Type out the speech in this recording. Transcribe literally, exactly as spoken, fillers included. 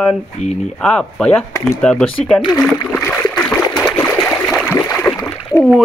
Ini apa ya? Kita bersihkan.